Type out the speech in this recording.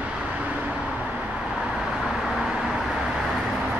(no speech)